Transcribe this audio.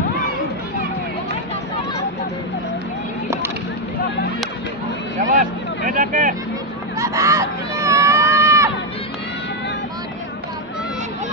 शाबाश, बेटा के।